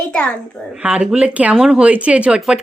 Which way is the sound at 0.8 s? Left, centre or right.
Right.